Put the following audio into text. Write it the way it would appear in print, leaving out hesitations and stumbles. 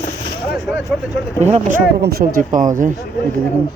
এখানে আপনার সব রকম সবজি পাওয়া যায়। এই যে দেখেন।